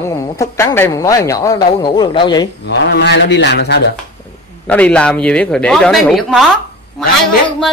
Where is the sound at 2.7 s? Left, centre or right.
Left.